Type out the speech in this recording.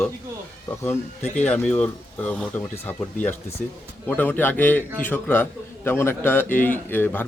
তখন থেকেই আমি ওর মোটামুটি সাপোর্ট দিয়ে আসতেছি। মোটামুটি আগে কৃষকরা তেমন একটা এই।